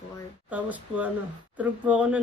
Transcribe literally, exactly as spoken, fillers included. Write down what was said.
Tapos po ano, tulog po ako nun.